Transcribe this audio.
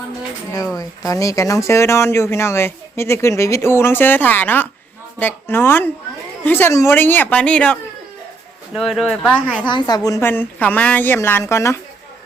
โดย ตอนนี้ก็น้องเชอนอนอยู่พี่น้องเอ้ย มีแต่ขึ้นไปวิดอูน้องเชอถ่าเนาะ เด็กนอน ฉันบ่ได้เงียบปานนี้ดอก โดย ป้าให้ทางสาวบุญเพิ่นเข้ามาเยี่ยมหลานก่อนเนาะ